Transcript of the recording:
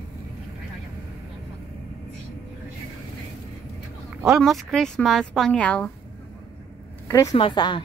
Almost Christmas, 朋友。Christmas 啊。